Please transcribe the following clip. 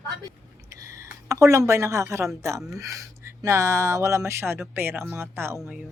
Ako lang ba nakakaramdam na wala masyado pera ang mga tao ngayon?